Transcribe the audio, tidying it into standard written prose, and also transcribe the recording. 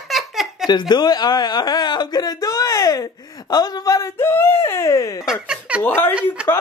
Just do it. All right, I'm gonna do it. I was about to do it. Why are you crying?